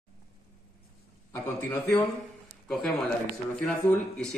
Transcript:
A continuación, cogemos la disolución azul y